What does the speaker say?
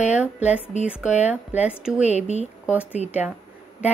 Plus b square plus 2ab cos theta.